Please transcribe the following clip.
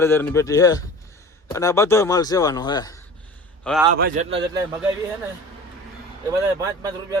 હજારની પેટી છે અને આ બધો માલ સેવાનો હે. હવે આ ભાઈ જેટલા જેટલા મગાવી છે ને એ બધા 5-5 રૂપિયા.